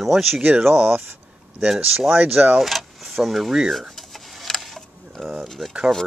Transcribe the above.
And once you get it off, then it slides out from the rear. The cover.